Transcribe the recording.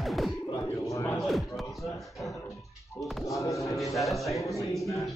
I did that at like points match.